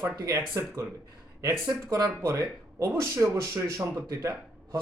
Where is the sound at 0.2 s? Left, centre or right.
Right.